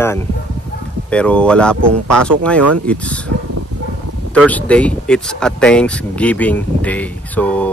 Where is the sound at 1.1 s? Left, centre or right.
Centre.